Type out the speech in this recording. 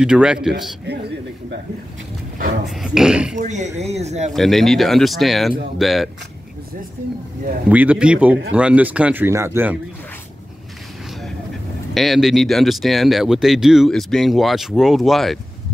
Directives. And they need to understand that we the people run this country, not them. And they need to understand that what they do is being watched worldwide.